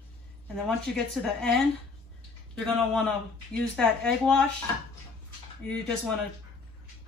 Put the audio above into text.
And then once you get to the end, you're gonna wanna use that egg wash. You just wanna